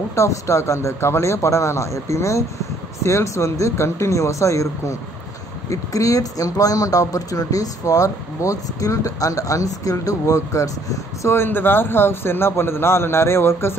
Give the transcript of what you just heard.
Out of stock அந்த கவலையே பட வேணாம். எப்பயுமே சேல்ஸ் வந்து கண்டினியூவஸாக இருக்கும். It creates employment opportunities for both skilled and unskilled workers. So இந்த வேர் ஹவுஸ் என்ன பண்ணுதுன்னா, அதில் நிறைய ஒர்க்கர்ஸ்.